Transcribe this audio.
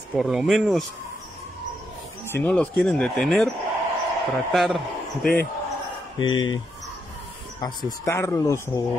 Por lo menos, si no los quieren detener, tratar de asustarlos o